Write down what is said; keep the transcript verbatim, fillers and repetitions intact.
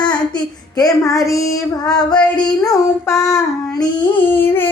કે મારી વાવડીનું પાણી રે.